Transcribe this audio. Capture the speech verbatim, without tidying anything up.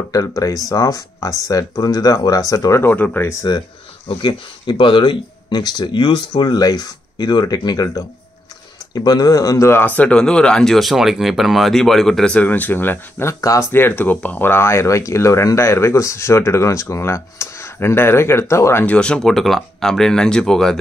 Total price of asset. புரிஞ்சுதா? ஒரு அசட்டோட total price. Okay, இப்போ அதோட next useful life. இது ஒரு டெக்னிக்கல் டேர்ம். இப்போ வந்து இந்த அசட் வந்து ஒரு அஞ்சு வருஷம் உழைக்குங்க. இப்போ நம்ம தீபாவளிக்கு ஒரு ட்ரெஸ் எடுக்கணும்னு வச்சுக்கோங்களேன், நல்லா காஸ்ட்லியாக எடுத்துக்கோப்பா. ஒரு ஆயிரம் ரூபாய்க்கு இல்லை ஒரு ரெண்டாயிரம் ரூபாய்க்கு ஒரு ஷர்ட் எடுக்கணும்னு வச்சுக்கோங்களேன். ரெண்டாயிரம் ரூபாய்க்கு எடுத்தால் ஒரு அஞ்சு வருஷம் போட்டுக்கலாம், அப்படின்னு நஞ்சு போகாது.